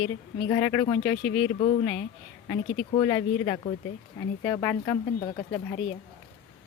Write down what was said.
मी घराकडे कोणची अशी विहीर बघू नाही आणि किती खोल हा विहीर दाखवते. आणि त्याचं बांधकाम पण बघा कसलं भारी आहे.